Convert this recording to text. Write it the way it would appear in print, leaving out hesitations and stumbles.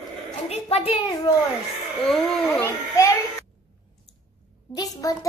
And this button is roars. Oh. And it's very. This button.